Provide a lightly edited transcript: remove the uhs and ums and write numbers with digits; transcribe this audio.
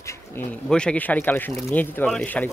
বৈশাখী শাড়ি কালেকশনটা নিয়ে যেতে পারবেন এই শাড়ি।